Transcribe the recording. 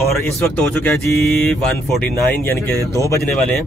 और इस वक्त हो चुका है जी 1:49, यानी कि 2 बजने वाले हैं।